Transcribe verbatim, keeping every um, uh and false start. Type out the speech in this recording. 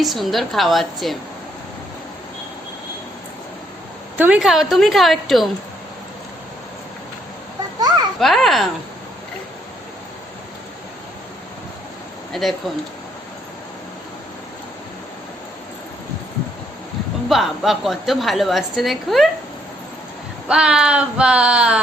সুন্দর খাওয়াচ্ছে। তুমি খাও, তুমি খাও একটু। বাবা, দেখুন বাবা কত ভালোবাসছে, দেখুন বাবা।